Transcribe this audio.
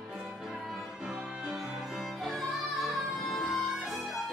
(no speech)